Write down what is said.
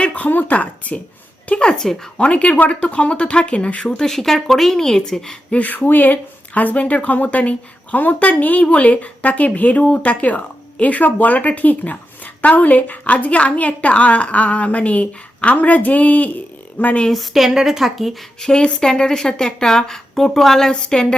ক্ষমতা আছে, ঠিক আছে? অনেকের বরের তো ক্ষমতা থাকে না। সু তো স্বীকার করেই নিয়েছে যে সুয়ের হাজব্যান্ডের ক্ষমতা নেই। ক্ষমতা নেই বলে তাকে ভেরু, তাকে এসব বলাটা ঠিক না। তাহলে আজকে আমি একটা মানে আমরা যেই মানে স্ট্যান্ডার্ডে থাকি, সেই স্ট্যান্ডার্ডের সাথে একটা টোটোওয়ালা স্ট্যান্ডার্ড।